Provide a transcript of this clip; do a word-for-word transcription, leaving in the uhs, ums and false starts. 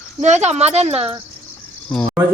Ne jamma den na.